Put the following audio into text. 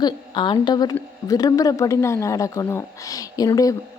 ஆண்டவர் விரும்புகிறபடி நான் நடக்கணும். என்னுடைய.